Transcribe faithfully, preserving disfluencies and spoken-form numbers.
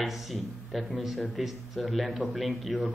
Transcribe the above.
C. That means uh, this uh, length of link you have.